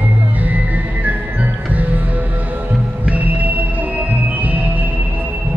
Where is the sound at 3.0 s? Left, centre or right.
Right.